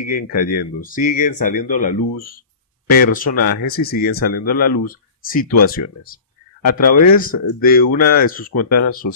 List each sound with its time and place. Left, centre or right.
0.0 s speech: centre
3.3 s speech: left
3.6 s speech: left